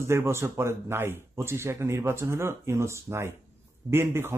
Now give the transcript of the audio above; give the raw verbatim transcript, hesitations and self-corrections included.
দেড় বছর পরে নাই, পঁচিশে একটা নির্বাচন হলো, ইউনূস নাই, বিএনপি।